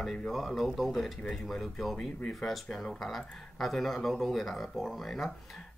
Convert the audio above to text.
နေပြီးတော့အလုံး30အထိပဲယူမယ်လို့ပြောပြီး refresh ပြန်လုပ်ထားလိုက်။ဒါဆိုရင်တော့အလုံး30သာပဲပေါ်တော့မယ်နော်။